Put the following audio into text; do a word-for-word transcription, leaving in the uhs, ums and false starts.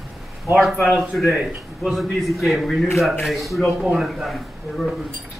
Hard battle today. It wasn't easy game. We knew that a good opponent and they were good.